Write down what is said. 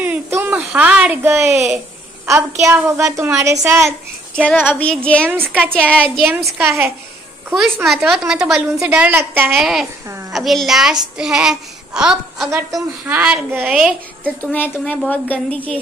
तुम हार गए। अब क्या होगा तुम्हारे साथ? चलो अब ये जेम्स का चेहरा, जेम्स का है। खुश मत हो, तुम्हें तो बलून से डर लगता है। हाँ। अब ये लास्ट है। अब अगर तुम हार गए तो तुम्हें बहुत गंदी चीज।